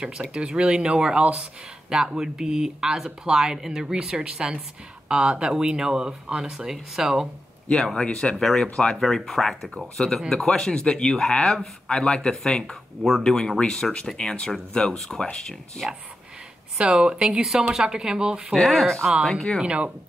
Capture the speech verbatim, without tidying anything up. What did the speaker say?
Like there's really nowhere else that would be as applied in the research sense uh, that we know of, honestly. So. Yeah, like you said, very applied, very practical. So the, mm-hmm. the questions that you have, I'd like to think we're doing research to answer those questions. Yes. So thank you so much, Doctor Campbell, for um, yes, thank you. you know,